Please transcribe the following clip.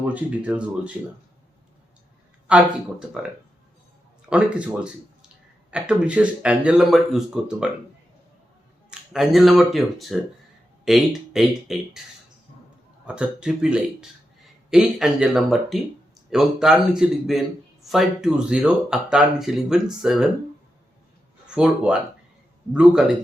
বলছি, ডিটেলস বলছি না। আর কি করতে পারেন? অনেক কিছু বলছি। একটা বিশেষ Angel number use করতে পারেন। অ্যাঞ্জেল নাম্বারটি হচ্ছে 888, অর্থাৎ 888। এই অ্যাঞ্জেল নাম্বারটি এবং তার নিচে লিখবেন 520, আর তার নিচে লিখবেন 741, ব্লু কালি।